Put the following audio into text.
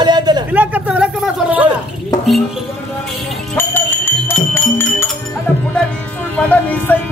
விளக்கத்தை விளக்கமா சொல்றேன். புடவீசுள் படமீசை.